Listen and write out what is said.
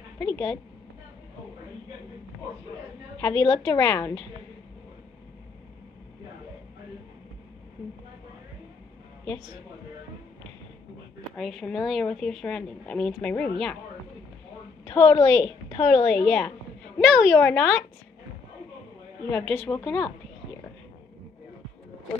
Pretty good. Have you looked around? Yes. Are you familiar with your surroundings? I mean, it's my room, yeah. Totally, totally, yeah. No, you are not. You have just woken up here.